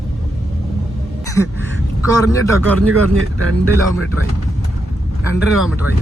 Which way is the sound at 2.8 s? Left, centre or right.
Right.